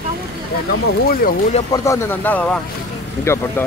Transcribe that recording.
Es como Julio, Julio por dónde no andaba, va. Yo por todo.